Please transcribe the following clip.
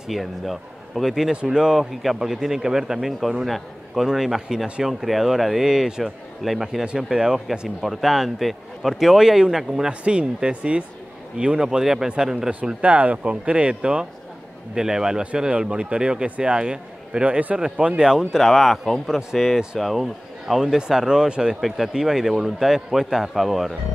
Porque tiene su lógica, porque tienen que ver también con una imaginación creadora de ellos, la imaginación pedagógica es importante, porque hoy hay como una síntesis y uno podría pensar en resultados concretos de la evaluación del monitoreo que se haga, pero eso responde a un trabajo, a un proceso, a un desarrollo de expectativas y de voluntades puestas a favor.